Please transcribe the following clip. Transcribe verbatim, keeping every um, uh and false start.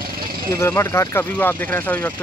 ये ब्रह्मभट्ट घाट का व्यू आप देख रहे हैं सभी भक्तों।